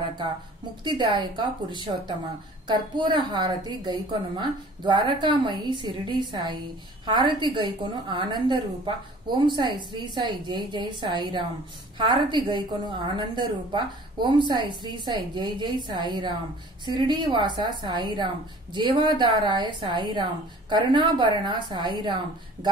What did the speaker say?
ముక్తిదాయక పురుషోత్తమ. కర్పూర హారతి గైకొనుమ ద్వారకామయి షిరిడి సాయి. హారతి గైకొను ఆనందరూప ఓం సాయి శ్రీ సాయి జై జై సాయిరాం. హారతి గైకొను ఆనందరూప ఓం సాయి శ్రీ సాయి జై జై సాయిరాం. షిరిడి వాస సాయిరాం. జీవాధారాయ సాయిరాం. కరుణాభరణ సాయిరాం.